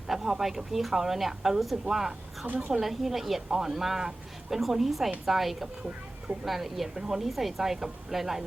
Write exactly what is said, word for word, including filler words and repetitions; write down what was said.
แต่พอไปกับพี่เขาแล้วเนี่ยเรารู้สึกว่าเขาเป็นคนละที่ละเอียดอ่อนมาก เป็นคนที่ใส่ใจกับทุกทุกรายละเอียด เป็นคนที่ใส่ใจกับหลาย ๆ